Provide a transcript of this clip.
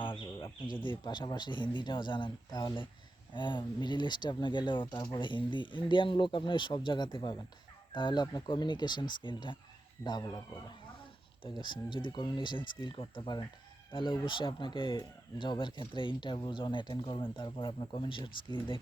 আর আপনি যদি পাশাপাশি হিন্দিটাও জানেন, তাহলে মিডল ইস্টে আপনি গেলেও তারপরে হিন্দি, ইন্ডিয়ান লোক আপনি সব জায়গাতে পাবেন। তাহলে আপনার কমিউনিকেশন স্কিলটা ডেভেলপ হবে। তো যদি কমিউনিকেশন স্কিল করতে পারেন, তাহলে অবশ্যই আপনাকে জবের ক্ষেত্রে ইন্টারভিউ যখন অ্যাটেন্ড করবেন, তারপর আপনার কমিউনিকেশন স্কিল।